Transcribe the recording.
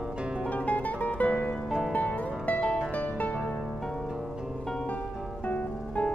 (no speech)